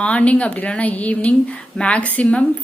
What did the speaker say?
Morning அப்படி இல்லைன்னா evening maximum.